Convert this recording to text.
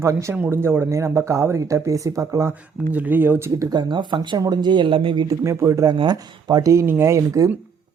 Function முடிஞ்ச உடனே நம்ம காவேரிக்கிட்ட பேசி பார்க்கலாம் அப்படின்னு சொல்லிட்டு யோசிச்சுக்கிட்டு இருக்காங்க. ஃபங்க்ஷன் முடிஞ்சு எல்லாமே வீட்டுக்குமே போயிடுறாங்க. பாட்டி, நீங்கள் எனக்கு